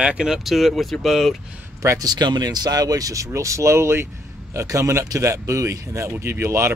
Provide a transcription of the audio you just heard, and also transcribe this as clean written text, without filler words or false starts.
Backing up to it with your boat, practice coming in sideways just real slowly, coming up to that buoy, and that will give you a lot of